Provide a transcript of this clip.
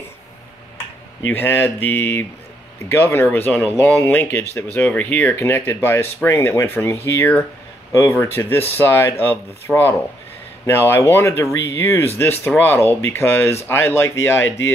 You had the governor was on a long linkage that was over here, connected by a spring that went from here over to this side of the throttle. Now I wanted to reuse this throttle because I like the idea.